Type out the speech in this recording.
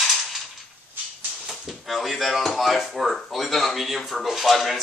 And I'll leave that on high for, I'll leave that on medium for about 5 minutes.